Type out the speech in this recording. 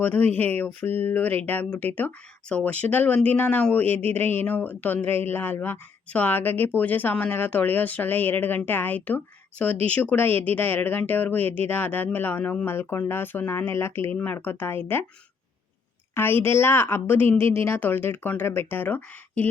Full red ಆಗಿಬಿಟ್ಟಿತ್ತು. So ವರ್ಷದಲ್ಲಿ ಒಂದಿನ ನಾವು ಎದ್ದಿದ್ರೆ ಏನೂ ತೊಂದರೆ ಇಲ್ಲ ಅಲ್ವಾ? ಸೊ ಹಾಗಾಗಿ ಪೂಜೆ ಸಾಮಾನೆಲ್ಲ ತೊಳೆಯೋಷ್ಟರಲ್ಲೇ 2 ಗಂಟೆ ಆಯಿತು. ಸೊ ದಿಶು ಕೂಡ ಎದ್ದಿದ್ದ, 2 ಗಂಟೆವರೆಗೂ ಎದ್ದಿದ್ದ. ಅದಾದಮೇಲೆ ಅವನೋಗಿ ಮಲ್ಕೊಂಡ. ಸೊ ನಾನೆಲ್ಲ ಕ್ಲೀನ್ ಮಾಡ್ಕೋತಾ ಇದ್ದೆ. ಇದೆಲ್ಲ ಹಬ್ಬದ ಹಿಂದಿನ ದಿನ ತೊಳೆದಿಟ್ಕೊಂಡ್ರೆ ಬೆಟರು. ಇಲ್ಲ.